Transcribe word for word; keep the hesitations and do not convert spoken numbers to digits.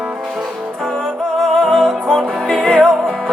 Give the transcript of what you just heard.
เธอคนเดียว